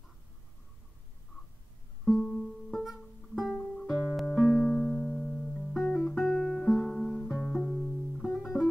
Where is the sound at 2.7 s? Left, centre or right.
Centre.